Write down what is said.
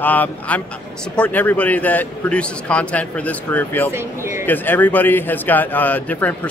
I'm supporting everybody that produces content for this career field. Same here. Because everybody has got a different